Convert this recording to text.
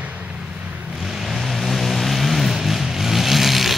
(no speech)